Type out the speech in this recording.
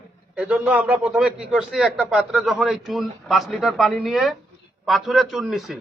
এজন্য আমরা প্রথমে কি করছি, একটা পাত্রে যখন এই চুন 5 লিটার পানি নিয়ে পাথুরে চুন নিছি।